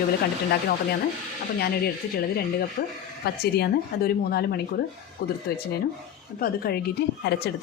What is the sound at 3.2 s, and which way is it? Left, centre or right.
A woman's voice, left.